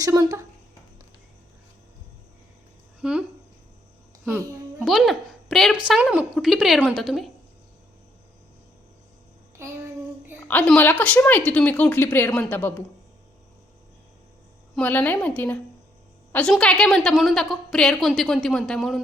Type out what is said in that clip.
कशी म्हणता? हं? हं. बोल ना, प्रेयर सांग ना मग. कुठली प्रेयर म्हणता तुम्ही? आणि मला कशी माहिती तुम्ही कुठली प्रेयर म्हणता बाबू? मला नाही माहिती ना. अजून काय काय म्हणता म्हणून दाखव. प्रेयर कोणती कोणती म्हणताय म्हणून.